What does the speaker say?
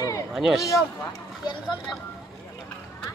Anyus.